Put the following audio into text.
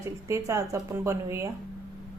तेच आज आपण बनवूया.